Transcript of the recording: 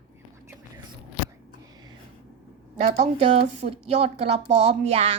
เดี๋ยวต้องเจอสุดยอดกระปอมอย่าง